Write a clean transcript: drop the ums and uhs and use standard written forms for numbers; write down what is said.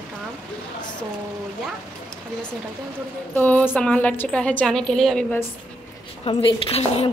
काम। सो या अभी बस निकलते हैं थोड़ी देर। तो सामान लग चुका है जाने के लिए, अभी बस हम वेट कर रहे हैं।